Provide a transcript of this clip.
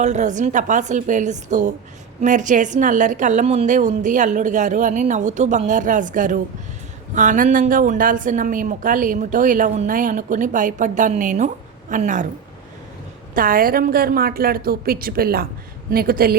రోజున టపాసులు పేలుస్తూ మీరు చేసిన అల్లరి కళ్ళ ముందే ఉంది అల్లుడు గారు అని నవ్వుతూ బంగారాజు గారు, ఆనందంగా ఉండాల్సిన మీ ముఖాలు ఏమిటో ఇలా ఉన్నాయి అనుకుని భయపడ్డాను నేను అన్నారు. తాయారమ్మ గారు మాట్లాడుతూ, పిచ్చి పిల్ల, నీకు తెలియ.